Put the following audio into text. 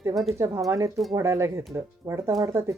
तेव्हा तिच्या भावाने तूप वाढायला घेतलं. वाढता वाढता.